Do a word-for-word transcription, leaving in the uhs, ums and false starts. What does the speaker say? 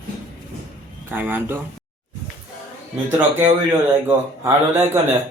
કાંઈ વાંધો. મિત્રો, કેવો વિડીયો લાગ્યો? સારો લાગ્યો ને?